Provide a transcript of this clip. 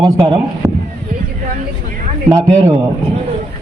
నమస్కారం. నా పేరు